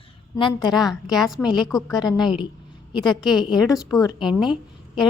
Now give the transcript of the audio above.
ನಂತರ ಗ್ಯಾಸ್ ಮೇಲೆ ಕುಕ್ಕರನ್ನು ಇಡಿ. ಇದಕ್ಕೆ 2 ಸ್ಪೂನ್ ಎಣ್ಣೆ,